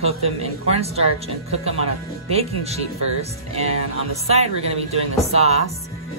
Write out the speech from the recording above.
Coat them in cornstarch and cook them on a baking sheet first. And on the side, we're going to be doing the sauce.